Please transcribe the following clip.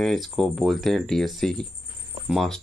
इसको बोलते हैं DSC master.